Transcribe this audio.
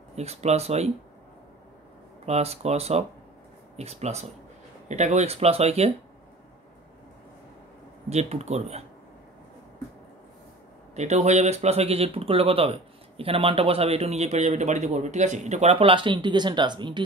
X plus y plus cos of x plus y। এটাকেও x plus ওয়াইকে Z put করবে, তো এটাও হয়ে যাবে। এক্স প্লাস ওয়াইকে জেড পুট করলে কত হবে? এখানে মানটা বসাবে, এটা নিজে পেরে যাবে, এটা বাড়িতে করবে, ঠিক আছে? এটা করার পর লাস্টে ইন্টিগ্রেশনটা আসবে।